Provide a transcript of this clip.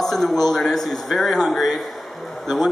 In the wilderness, he was very hungry. The one